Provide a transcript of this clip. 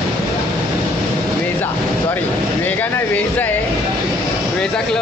वेजा, sorry, वेगा नाही, वेजा आहे, वेजा club.